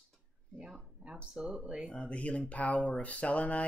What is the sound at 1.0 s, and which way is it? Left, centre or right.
Speech, right.